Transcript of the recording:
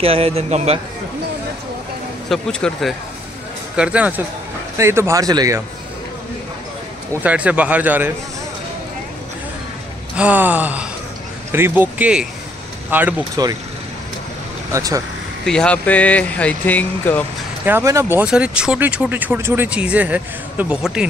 क्या है, then come back. सब कुछ करते हैं, करते हैं ना सब। नहीं, ये तो बाहर चले गए हम, वो साइड से बाहर जा रहे हैं। हाँ, रिबोके art book, sorry. अच्छा, तो यहाँ पे I think यहाँ पे ना बहुत सारी छोटी छोटी छोटी छोटी चीज़ें हैं जो बहुत ही।